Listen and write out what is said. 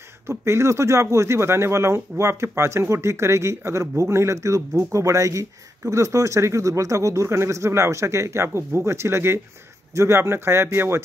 तो पहली दोस्तों जो आपको औषधि बताने वाला हूँ वो आपके पाचन को ठीक करेगी। अगर भूख नहीं लगती तो भूख को बढ़ाएगी, क्योंकि दोस्तों शरीर की दुर्बलता को दूर करने के लिए सबसे पहले आवश्यक है कि आपको भूख अच्छी लगे, जो भी आपने खाया पिया वो।